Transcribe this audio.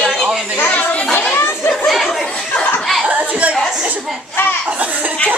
All the videos.